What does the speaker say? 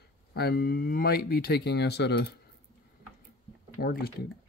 I might be taking a set of, or just do.